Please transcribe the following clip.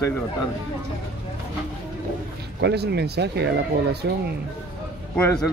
6 de la tarde. ¿Cuál es el mensaje a la población? Pues el